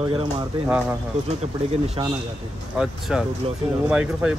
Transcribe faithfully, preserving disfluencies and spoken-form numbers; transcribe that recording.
वगैरह मारते हैं। हाँ हाँ हाँ। तो उसमें कपड़े के निशान आ जाते हैं। अच्छा, तो ग्लॉसी तो वो माइक्रोफाइबर।